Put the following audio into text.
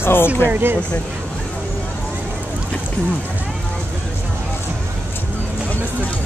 See where it is. Okay.